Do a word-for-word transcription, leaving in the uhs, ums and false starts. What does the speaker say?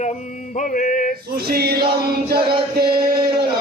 भवेत्. सुशीलं जगते.